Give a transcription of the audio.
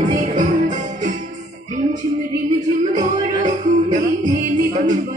ৰিমঝিম ৰিমঝিম বৰষুণে।